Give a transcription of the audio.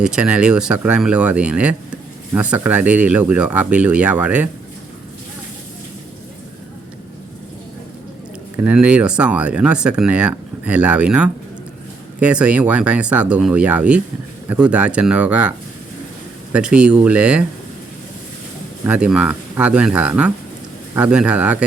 Channel လေးကို subscribe မလုပ်ရသေးရင်လည်းနော် subscribe လေးတွေလုပ်ပြီးတော့အားပေးလို့ရပါတယ်ခဏလေးတော့စောင့်ရတယ်ဗျနော်။ Second ကအဲလာပြီနော်ကဲဆိုရင် Wi-Fi စသုံးလို့ရပြီ။အခုဒါကျွန်တော်ကဘက်ထရီကိုလည်းနော်ဒီမှာအားသွင်းထားတာနော်အားသွင်းထားတာကဲ။